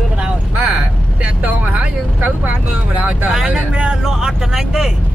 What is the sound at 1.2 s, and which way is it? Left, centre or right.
Speech, right.